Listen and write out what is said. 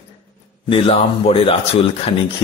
নীলাম্বরের আঁচলখানি।